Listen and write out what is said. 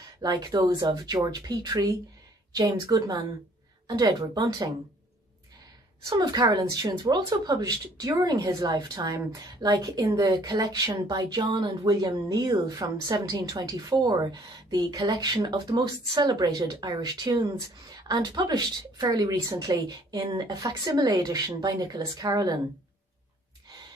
like those of George Petrie, James Goodman and Edward Bunting. Some of Carolan's tunes were also published during his lifetime, like in the collection by John and William Neale from 1724, the collection of the most celebrated Irish tunes, and published fairly recently in a facsimile edition by Nicholas Carolan.